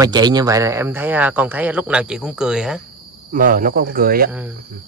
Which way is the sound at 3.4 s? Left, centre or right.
Right.